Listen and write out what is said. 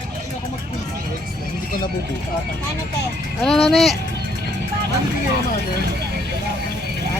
Ayoko mag-PCX na hindi ko nabubuka. Ano te? Ano na ni? Ano ginawa, mother?